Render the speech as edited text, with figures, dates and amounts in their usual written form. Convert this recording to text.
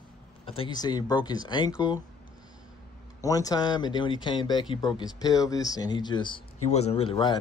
I think he said he broke his ankle one time, and then when he came back, he broke his pelvis, and he wasn't really riding.